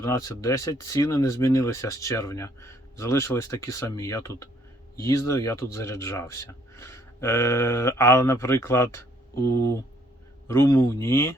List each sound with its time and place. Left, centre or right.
0.0 s speech: centre